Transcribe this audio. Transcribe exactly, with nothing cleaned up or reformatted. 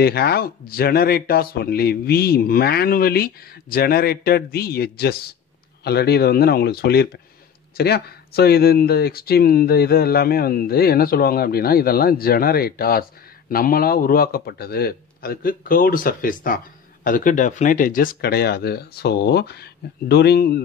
They have generators only. We manually generated the edges. Already இதை வந்து நான் உங்களுக்கு சொல்லியிருப்பேன், சரியா? ஸோ இது இந்த எக்ஸ்ட்ரீம் இந்த இது எல்லாமே வந்து என்ன சொல்லுவாங்க அப்படின்னா, இதெல்லாம் ஜெனரேட்டார்ஸ், நம்மளாக உருவாக்கப்பட்டது. அதுக்கு கர்வ்டு சர்ஃபேஸ் தான், அதுக்கு டெஃபினைட் எட்ஜஸ் கிடையாது. So during.